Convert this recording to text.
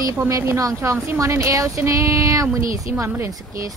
ดีพ่อแม่พี่น้องช่องซีมอนแอนเอล Channel มื้อนี้ซีมอนมาเล่นสเก็ต